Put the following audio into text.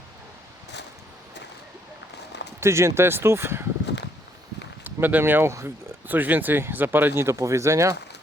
Tydzień testów. Będę miał coś więcej za parę dni do powiedzenia.